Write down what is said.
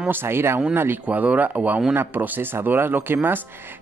Vamos a ir a una licuadora o a una procesadora, lo que más